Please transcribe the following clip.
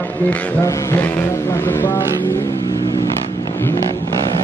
Dan bergeraklah kembali.